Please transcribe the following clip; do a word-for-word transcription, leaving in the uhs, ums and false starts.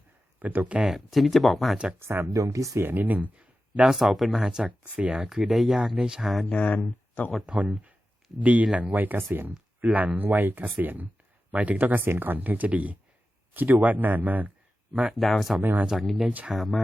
เป็นตัวแก้ ทีนี้จะบอกมหาจักรสามดวงที่เสียนิดหนึ่ง ดาวเสาร์เป็นมหาจักรเสียคือได้ยากได้ช้านานต้องอดทน ดีหลังวัยเกษียณ หลังวัยเกษียณ หมายถึงต้องเกษียณก่อนถึงจะดี คิดดูว่านานมาก มาดาวเสาร์เป็นมหาจักรนี้ได้ช้ามาก